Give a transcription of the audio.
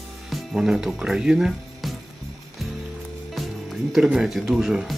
Монета України. В інтернеті дуже